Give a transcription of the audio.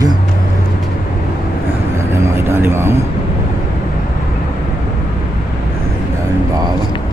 Wala tayong makita ang alimango. Ay, dahil baka.